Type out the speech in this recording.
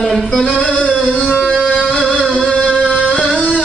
الفلاح.